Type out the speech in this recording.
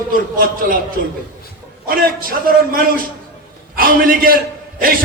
পথ চলা চলবে। অনেক সাধারণ মানুষ আওয়ামী লীগের এই।